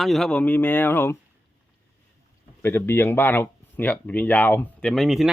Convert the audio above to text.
ำอยู่ครับผมมีแมวครับผม เป็นระเบียงบ้านครับนี่ครับระเบียงยาว แต่ไม่มีที่นั่ง